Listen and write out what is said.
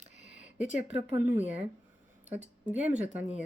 Wiecie, proponuję, choć wiem, że to nie